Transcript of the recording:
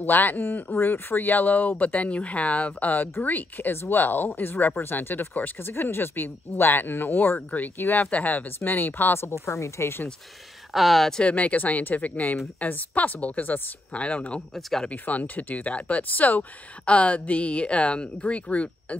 Latin root for yellow, but then you have Greek as well is represented, of course, because it couldn't just be Latin or Greek. You have to have as many possible permutations to make a scientific name as possible, because that's, I don't know, it's got to be fun to do that. But so the Greek root